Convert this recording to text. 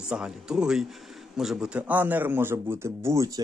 Взагалі другий. Може бути Анер, може бути будь.